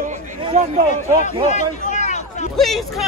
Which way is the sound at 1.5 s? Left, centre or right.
Centre.